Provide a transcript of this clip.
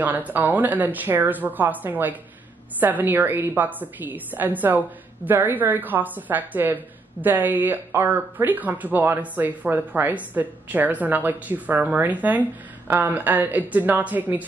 On its own, and then chairs were costing like 70 or 80 bucks a piece. And so very, very cost effective. They are pretty comfortable, honestly, for the price. The chairs are not like too firm or anything. And it did not take me too